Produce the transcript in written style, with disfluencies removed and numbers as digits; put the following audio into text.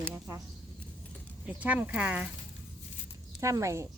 นะคะ จะช่ำคา ช่ำไว้